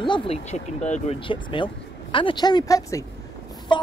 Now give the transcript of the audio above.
Lovely chicken burger and chips meal and a cherry Pepsi.